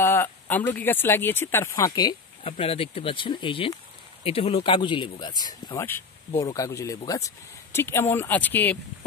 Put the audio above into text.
আমলকি গাছ লাগিয়েছি, তার ফাঁকে আপনারা দেখতে পাচ্ছেন এই যে এটা হলো কাগজি লেবু গাছ, আমার বড় কাগজি লেবু গাছ। ঠিক এমন আজকে